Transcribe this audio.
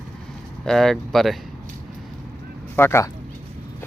একবারে পাকা।